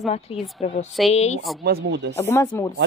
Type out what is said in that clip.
Matrizes pra vocês. Algumas mudas. Algumas mudas.